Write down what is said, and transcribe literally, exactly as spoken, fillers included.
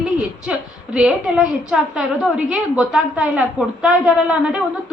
ಹೆಚ್ಚು ರೇಟ್ ಎಲ್ಲ ಹೆಚ್ಚಾಗ್ತಾ ಇರೋದು ಅವರಿಗೆ ಗೊತ್ತಾಗ್ತಾ ಇಲ್ಲ. ಕೊಡ್ತಾ ಇದ್ದಾರಲ್ಲ ಅನ್ನೋದೇ ಒಂದು.